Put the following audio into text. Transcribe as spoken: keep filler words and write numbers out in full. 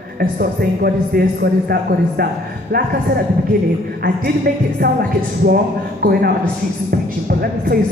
And stop saying God is this, God is that, God is that. Like I said at the beginning, I did make it sound like it's wrong going out on the streets and preaching, but let me tell you